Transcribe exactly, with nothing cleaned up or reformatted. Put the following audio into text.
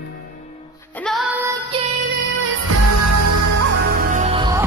And all I gave you is love.